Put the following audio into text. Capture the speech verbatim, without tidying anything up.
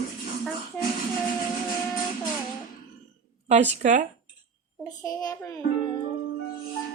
Başka? Bir şey yapmıyorum.